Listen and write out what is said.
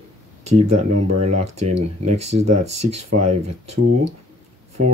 Keep that number locked in. Next is that 652.